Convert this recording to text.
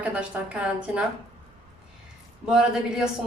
Arkadaşlar karantina. Bu arada biliyorsunuz.